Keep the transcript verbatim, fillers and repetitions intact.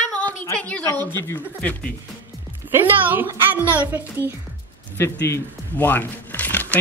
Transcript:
I'm only ten years old. I can give you fifty. fifty? No, add another fifty. fifty-one.